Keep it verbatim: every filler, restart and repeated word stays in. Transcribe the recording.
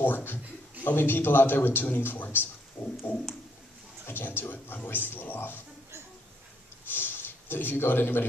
Fork. There'll be people out there with tuning forks. Ooh, ooh. I can't do it. My voice is a little off. If you go to anybody